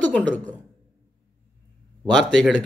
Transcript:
கொண்டிருக்கிறோம். வார்த்தைகளுக்கு.